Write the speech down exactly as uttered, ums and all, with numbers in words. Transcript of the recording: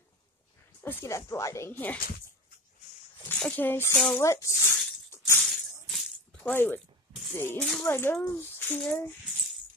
Let's get at the lighting here. Okay, so let's play with these Legos here.